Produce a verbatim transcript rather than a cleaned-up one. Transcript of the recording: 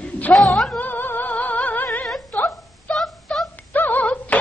점을 똑똑똑똑.